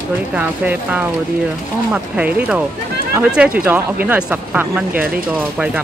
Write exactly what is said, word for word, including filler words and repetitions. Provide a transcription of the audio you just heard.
嗰啲咖啡包嗰啲啊，哦，麥皮呢度啊，佢遮住咗，我見到係十八蚊嘅呢個貴價。